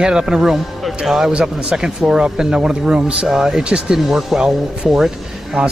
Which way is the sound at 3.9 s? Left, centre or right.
Centre.